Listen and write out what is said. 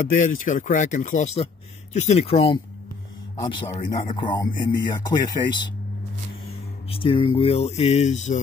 Bad, it's got a crack in the cluster, just in the chrome. I'm sorry, not in the chrome, in the clear face. Steering wheel is